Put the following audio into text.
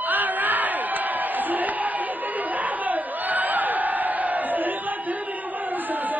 All right!